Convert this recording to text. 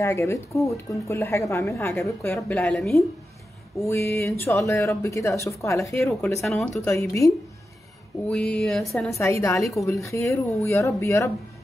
عجبتكم، وتكون كل حاجة بعملها عجبتكم يا رب العالمين. وان شاء الله يا رب كده اشوفكم على خير، وكل سنة وأنتم طيبين، وسنة سعيدة عليكم بالخير، ويا رب يا رب.